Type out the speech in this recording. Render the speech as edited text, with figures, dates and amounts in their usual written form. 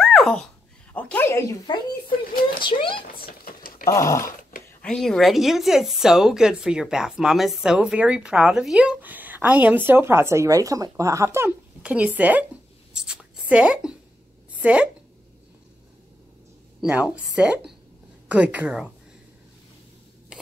Girl. Okay, are you ready for your treat? Oh, are you ready? You did so good for your bath. Mama's so very proud of you. I am so proud. So you ready? Come on, hop down. Can you sit? Sit. Sit. No, sit. Good girl.